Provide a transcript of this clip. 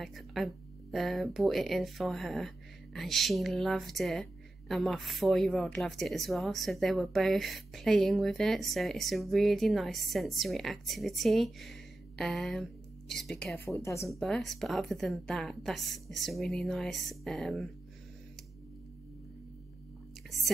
I bought it in for her and she loved it, and my 4-year-old loved it as well. So they were both playing with it. So it's a really nice sensory activity. Just be careful it doesn't burst, but other than that, it's a really nice.